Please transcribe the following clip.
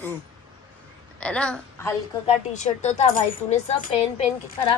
है ना? हल्का का टी शर्ट तो था भाई, तूने सब पहन पहन के खराब।